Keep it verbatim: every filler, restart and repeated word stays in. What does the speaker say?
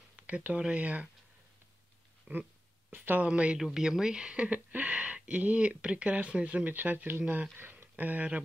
Которая стала моей любимой и прекрасно и замечательно.